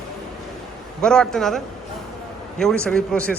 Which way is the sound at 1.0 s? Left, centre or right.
Centre.